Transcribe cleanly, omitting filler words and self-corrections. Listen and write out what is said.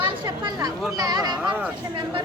వాళ్ళు చెప్పాలా ఊర్లో మెంబర్.